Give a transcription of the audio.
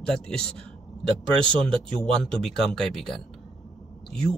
That is the person that you want to become, kaibigan. You